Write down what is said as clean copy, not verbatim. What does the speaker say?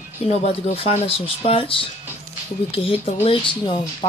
You know, about to go find us some spots where we can hit the licks, you know,